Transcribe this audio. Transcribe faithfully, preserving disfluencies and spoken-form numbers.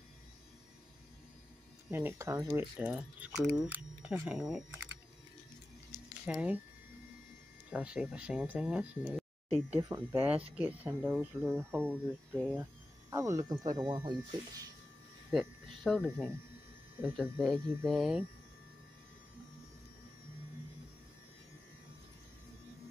And it comes with the screws to hang it. Okay. So I see the same thing as new. See different baskets and those little holders there. I was looking for the one where you put the sodas in. There's a veggie bag.